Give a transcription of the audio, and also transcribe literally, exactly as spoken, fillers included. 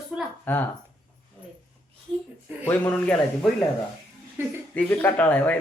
हा, होय म्हणून गेलाय ते, बघितलं आता ते बी कटाळा आहे.